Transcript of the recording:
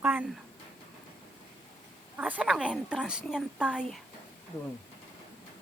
Kan. Asan ang entrance niyan, tay? Doon.